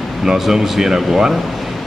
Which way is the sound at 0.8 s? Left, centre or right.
Right.